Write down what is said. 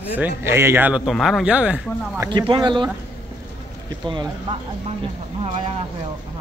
Sí, ella ya lo tomaron, ya ve. Aquí póngalo. Aquí póngalo. No se vayan a.